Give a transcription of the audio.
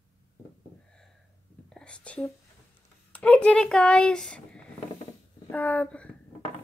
That's two. I did it, guys.